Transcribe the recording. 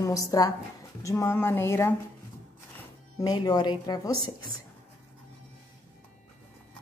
Mostrar de uma maneira melhor aí pra vocês.